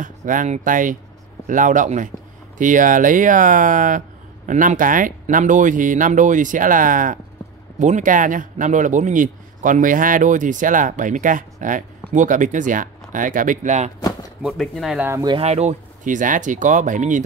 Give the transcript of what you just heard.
Găng tay lao động này. Thì lấy 5 cái, 5 đôi thì sẽ là 40k nhá, 5 đôi là 40.000. Còn 12 đôi thì sẽ là 70k. Đấy, mua cả bịch nó rẻ. Đấy, cả bịch là một bịch như này là 12 đôi thì giá chỉ có 70.000.